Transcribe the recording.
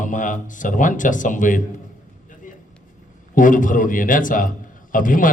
आम्हा सर्वांच्या समवेत ऊर भरून येण्याचा अभिमान.